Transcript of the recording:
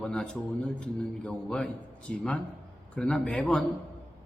조언을 듣는 경우가 있지만 그러나 매번